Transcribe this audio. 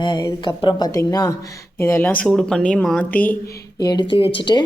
இதுக்கப்புறம் பார்த்திங்கன்னா இதெல்லாம் சூடு பண்ணி மாற்றி எடுத்து வச்சுட்டு.